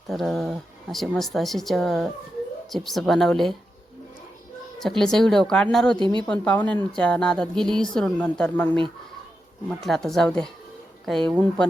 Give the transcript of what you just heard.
तर असे मस्त असे चिप्स बनवले. चकलीचा व्हिडिओ काढणार होती मी, पण पाहुण्यांच्या नादात गेली विसरून. नंतर मग मी म्हटलं आता जाऊ दे, काही ऊन पण.